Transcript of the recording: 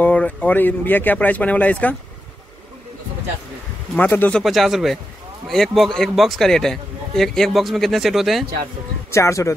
और भैया क्या प्राइस पड़ने वाला है इसका? 250 रुपये। मात्र 250 रुपये। एक बॉक्स का रेट है। एक बॉक्स में कितने सेट होते हैं? 4 सेट। 4 सेट होते हैं।